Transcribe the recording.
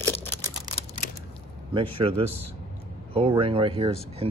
Make sure this O-ring right here is